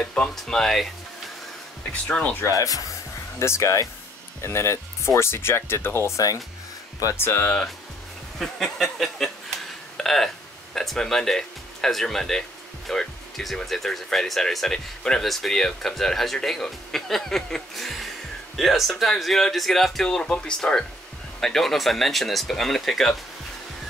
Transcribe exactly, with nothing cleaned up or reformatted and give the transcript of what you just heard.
I bumped my external drive, this guy, and then it force ejected the whole thing. But, uh, uh, that's my Monday. How's your Monday? Or Tuesday, Wednesday, Thursday, Friday, Saturday, Sunday. Whenever this video comes out, how's your day going? Yeah, sometimes, you know, just get off to a little bumpy start. I don't know if I mentioned this, but I'm gonna pick up